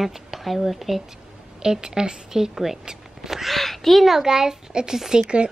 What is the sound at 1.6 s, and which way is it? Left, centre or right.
A woman's voice, centre.